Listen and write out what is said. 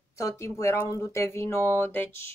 Tot timpul era un dute vino, deci.